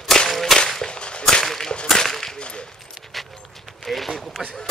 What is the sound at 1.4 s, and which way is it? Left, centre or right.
Whip, centre.